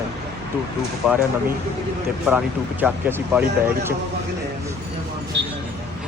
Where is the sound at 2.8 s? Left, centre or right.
Centre.